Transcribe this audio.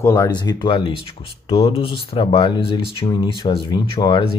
Colares ritualísticos. Todos os trabalhos eles tinham início às 20 horas e